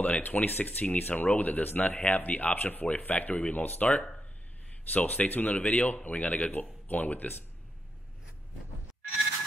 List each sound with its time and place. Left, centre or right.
0.0 s speech: left
4.9 s speech: left